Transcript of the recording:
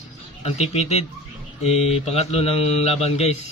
Undefeated, eh, pangatlo ng laban, guys.